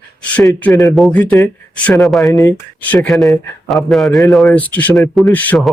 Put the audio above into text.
সেই ট্রেনের বগিতে সেনাবাহিনী, সেখানে আপনার রেলওয়ে স্টেশনের পুলিশ সহ।